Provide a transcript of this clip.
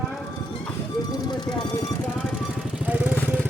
एकूण मते आहेत 60, ॲडव्होकेट.